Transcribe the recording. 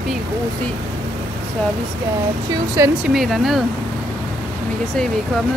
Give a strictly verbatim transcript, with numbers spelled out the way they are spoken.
Bilgrus i. Så vi skal tyve centimeter ned. Som I kan se, vi er kommet.